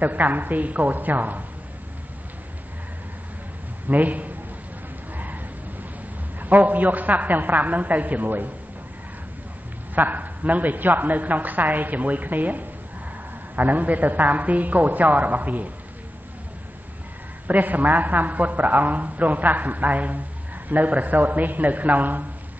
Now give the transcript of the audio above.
ទៅកាន់ទីគោចរនេះ អូសយកសត្វទាំង5ហ្នឹងទៅជាមួយ សត្វនឹងវាជាប់នៅក្នុងខ្សែជាមួយគ្នា អាហ្នឹងវាទៅតាមទីគោចររបស់វា។ ព្រះសម្មាសម្ពុទ្ធព្រះអង្គទ្រង់ត្រាស់សម្ដែងនៅប្រសូតនេះនៅក្នុង